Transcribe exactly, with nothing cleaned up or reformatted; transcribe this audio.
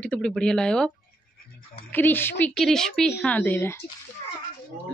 तो बड़ी बढ़िया लाए हो आप, क्रिस्पी क्रिस्पी। हाँ दे रहे हैं।